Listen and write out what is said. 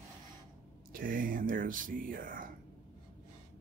Okay, and there's the